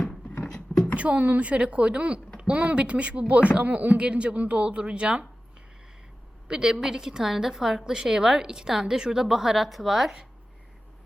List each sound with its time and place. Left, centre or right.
0.5 s a sound: centre
0.9 s speech: right
4.0 s a woman's voice: right
6.5 s a woman's voice: right